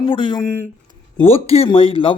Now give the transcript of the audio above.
முடியும். Okay my love.